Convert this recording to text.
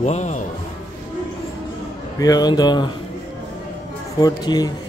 Wow. We are on the 40.